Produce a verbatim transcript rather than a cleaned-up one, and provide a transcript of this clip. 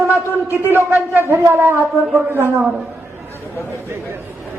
माध्यमातून किती लोकांच्या घरी आलाय? हातवर करून सांगा बरं.